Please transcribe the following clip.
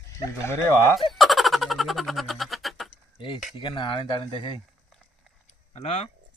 ఇది మరేవా? ఏ చికెన్ ఆడింది ఆడింది. హలో.